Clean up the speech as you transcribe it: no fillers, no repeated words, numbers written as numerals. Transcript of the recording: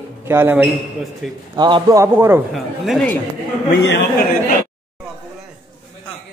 क्या हाल है भाई? बस ठीक। आप गौरव? हाँ, नहीं, मैं यहाँ पर रहता हूँ।